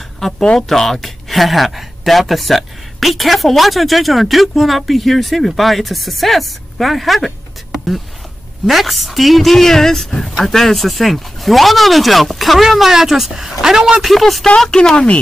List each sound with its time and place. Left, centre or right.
0.2 s speech: centre
14.0 s speech: centre